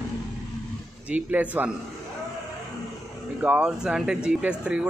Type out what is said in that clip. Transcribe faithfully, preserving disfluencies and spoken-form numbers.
G plus one మీకు కావాల్సిన అంటే G plus three.